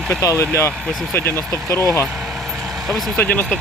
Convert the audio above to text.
Питали для 892-го. Та 892.